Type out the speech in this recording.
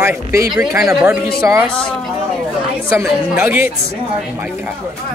My favorite kind of barbecue sauce. Some nuggets. Oh my God.